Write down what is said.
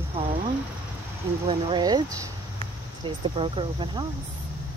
Home in Glenridge. Today's the broker open house.